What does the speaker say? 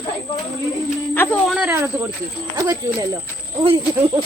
ആ ഫോൺ ഒരാളത്ത് കൊടുക്കും, അത് പറ്റൂലല്ലോ.